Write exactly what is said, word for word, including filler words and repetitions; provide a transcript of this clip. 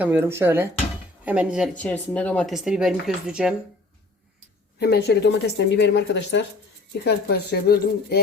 Şöyle. Hemen içerisinde domatesle biberimi közleyeceğim. Hemen şöyle domatesle biberimi arkadaşlar birkaç parçaya böldüm.